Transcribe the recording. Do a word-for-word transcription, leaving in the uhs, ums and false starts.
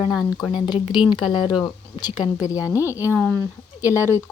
ಅಂದ್ಕೊಂಡೆ, ಅಂದರೆ green colour chicken biryani. ಎಲ್ಲರೂ.